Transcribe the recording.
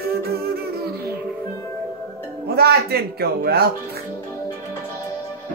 Well, that didn't go well.